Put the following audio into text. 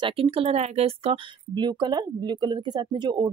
Second colour आएगा इसका blue colour. Blue colour के साथ में जो